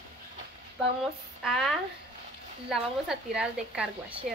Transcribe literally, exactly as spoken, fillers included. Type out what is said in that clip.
Vamos a... La vamos a tirar de carguachero.